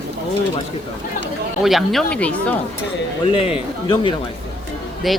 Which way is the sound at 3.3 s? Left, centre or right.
Left.